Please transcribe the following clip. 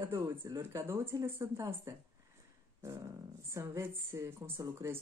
Cadouțelor. Cadouțele sunt astea. Să înveți cum să lucrezi.